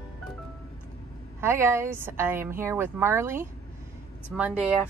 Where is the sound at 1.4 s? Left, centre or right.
Centre.